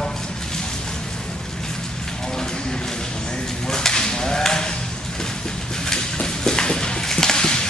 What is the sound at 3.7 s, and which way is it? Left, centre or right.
Whip, centre.